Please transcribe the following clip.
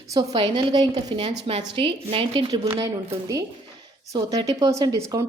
So ఫైనల్గా ఇంకా finance మ్యాచ్రీ 19,999 ఉంటుంది. So 30% discount.